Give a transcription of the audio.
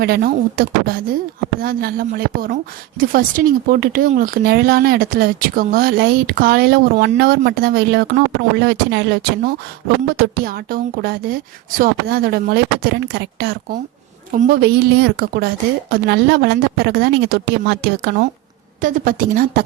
விடணும், ஊற்றக்கூடாது. அப்போ தான் அது நல்லா முளைப்பு வரும். இது ஃபஸ்ட்டு நீங்கள் போட்டுட்டு உங்களுக்கு நிழலான இடத்துல வச்சுக்கோங்க. லைட் காலையில் ஒரு 1 ஹவர் மட்டும் தான் வெயிலில் வைக்கணும். அப்புறம் உள்ளே வச்சு நிழலில் வச்சிடணும். ரொம்ப தொட்டி ஆட்டவும் கூடாது. ஸோ அப்போ தான் அதோட முளைப்பு திறன் கரெக்டாக இருக்கும். ரொம்ப வெயில்லையும் இருக்கக்கூடாது. அது நல்லா வளர்ந்த பிறகு தான் நீங்கள் தொட்டியை மாற்றி வைக்கணும். அடுத்தது பார்த்திங்கன்னா.